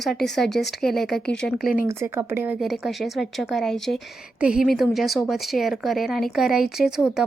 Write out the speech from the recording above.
साठी सजेस्ट केलं आहे का किचन क्लिनिंगचे कपडे वगैरे कसे स्वच्छ करायचे, तेही मी तुमच्यासोबत शेअर करेन आणि करायचेच होतं.